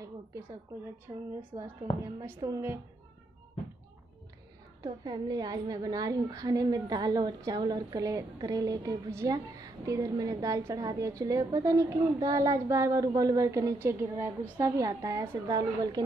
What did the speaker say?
I hope कि सब कोई अच्छे होंगे, स्वस्थ होंगे, मस्त होंगे। तो फैमिली, आज मैं बना रही हूँ खाने में दाल और चावल और करेले के भुजिया। तो इधर मैंने दाल चढ़ा दिया चूल्हे पर। पता नहीं क्यों दाल आज बार बार उबल उबल के नीचे गिर रहा है, गुस्सा भी आता है ऐसे दाल उबल के।